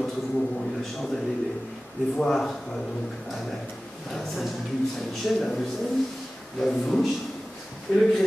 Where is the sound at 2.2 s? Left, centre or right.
Centre.